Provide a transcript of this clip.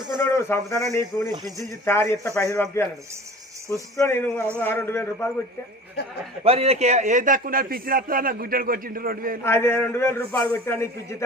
అనుకున్నాడు సంపదన నీకు నీ పింఛన్ తయారు చేస్తా పైసలు పంపి అన్నాడు. పుసుకో నేను 2000 రూపాయలు కొట్టా. మరి ఈయనకి ఏ దక్కున్నాడు? పిచ్చి వస్తుందా? గుడ్డడు కొట్టిండు 2000. అదే 2000 రూపాయలు కొట్టా నీ పింఛన్.